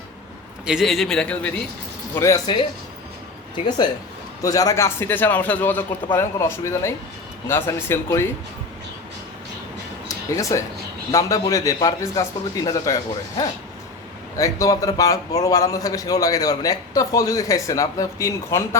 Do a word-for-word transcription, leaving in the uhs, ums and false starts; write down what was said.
এই যে এই যে মিরাকেল বেরি ধরে আছে, ঠিক আছে? তো যারা গাছ নিতে চান আমার সাথে যোগাযোগ করতে পারেন, কোনো অসুবিধা নেই। গাছ আমি সেল করি, ঠিক আছে? দামটা বলে দে, পার পিস গাছ পড়বে তিন হাজার টাকা করে। হ্যাঁ, একদম আপনার বড় বারান্দা থাকবে সেটাও লাগাইতে পারবেন। একটা ফল যদি খাইছেন আপনার তিন ঘন্টা।